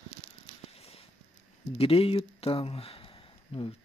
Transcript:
Греют там, ну,